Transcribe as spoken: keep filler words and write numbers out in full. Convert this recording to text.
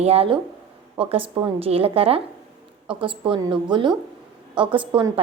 ధనియాలు, ఒక స్పూన్ జీలకర్ర, ఒక స్పూన్ నువ్వులు, ఒక స్పూన్.